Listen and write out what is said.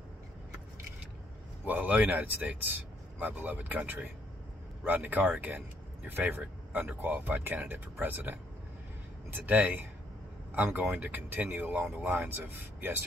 Well, hello, United States, my beloved country. Rodney Carr again, your favorite underqualified candidate for president. And today, I'm going to continue along the lines of yesterday's.